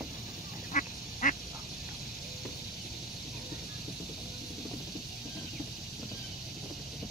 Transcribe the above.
(no speech)